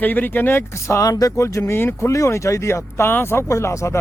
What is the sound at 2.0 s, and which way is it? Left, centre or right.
Speech, left.